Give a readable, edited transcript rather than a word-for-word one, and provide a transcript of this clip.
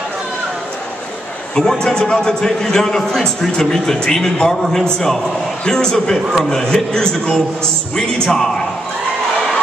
The 110's about to take you down to Fleet Street to meet the Demon Barber himself. Here's a bit from the hit musical, Sweeney Todd.